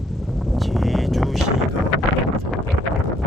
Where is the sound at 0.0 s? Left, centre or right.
Centre.